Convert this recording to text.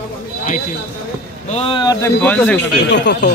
Item ওই অর্ধেক।